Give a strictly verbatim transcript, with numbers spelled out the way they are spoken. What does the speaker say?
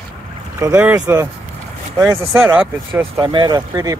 So there's the there's the setup. It's just I made a three D.